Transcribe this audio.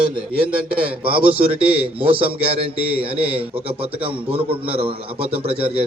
ఏంటంటే బాబు ష్యూరిటీ మోసం గ్యారంటీ అని ఒక పథకం పూనుకుంటున్నారు, అబద్ధం ప్రచారం.